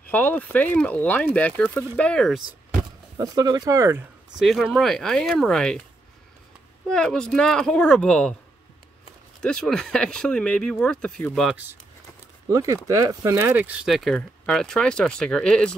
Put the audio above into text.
Hall of Fame linebacker for the Bears. Let's look at the card. See if I'm right. I am right. That was not horrible. This one actually may be worth a few bucks. Look at that Fanatics sticker, or a TriStar sticker. It is